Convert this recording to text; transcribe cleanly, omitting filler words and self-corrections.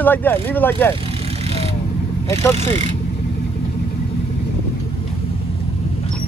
Like that. Leave it like that. And come see.